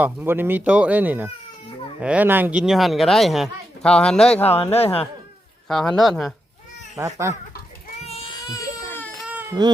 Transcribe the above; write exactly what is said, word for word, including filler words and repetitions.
บ่ได้มีโต๊ะได้นี่นะ เอ้ยนั่งกินอยู่หันก็ได้ฮะข้าวหันเลยข้าวหันเลยฮะ ข้าวหันเด้อฮะ ไปไป